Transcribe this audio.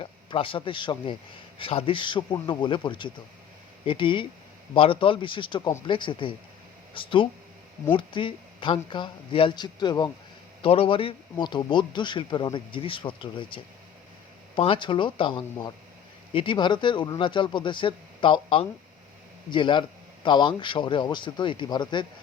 প্রাসাদের সঙ্গে সাদৃশ্যপূর্ণ বলে পরিচিত। এটি 12 তল বিশিষ্ট কমপ্লেক্স। এতে স্তূপ, মূর্তি, থাংকা, দেয়ালচিত্র এবং তরবারির মতো বৌদ্ধ শিল্পের অনেক জিনিসপত্র রয়েছে। 5 হলো তাওয়াং মঠ। এটি ভারতের অরুণাচল প্রদেশের তাওয়াং জেলার তাওয়াং শহরে অবস্থিত। এটি ভারতের